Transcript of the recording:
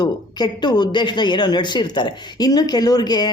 ಕೆಟ್ಟ ಉದ್ದೇಶದ ಏನೋ ನಡೆಸಿರ್ತಾರೆ. ಇನ್ನು ಕೆಲವ್ರಿಗೆ.